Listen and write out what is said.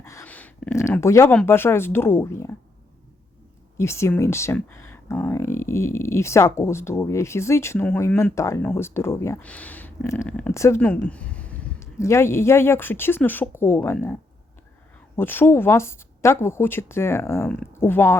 Бо я вам бажаю здоров'я і всім іншим, і всякого здоров'я, і фізичного, і ментального здоров'я. Це, ну, я, якщо чесно, шокована. От що у вас так ви хочете уваги.